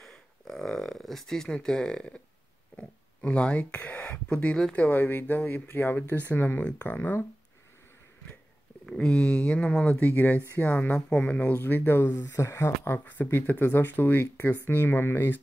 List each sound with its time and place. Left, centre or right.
0.0 s a sound: centre
2.7 s speech: centre
4.7 s speech: left
8.8 s speech: centre; by 15.4 s left